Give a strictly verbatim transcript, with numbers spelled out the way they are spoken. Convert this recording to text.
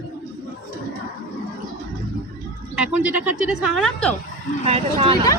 এখন যেটা খাচ্ছি এটা সাহারার তো? হ্যাঁ, এটা কচুরিটা।